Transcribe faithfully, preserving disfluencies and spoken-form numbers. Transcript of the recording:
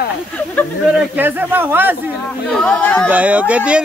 Pero es que ese es más fácil. Vaya, ¿qué tiene?